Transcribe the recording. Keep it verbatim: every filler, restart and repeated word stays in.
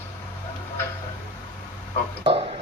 Okay.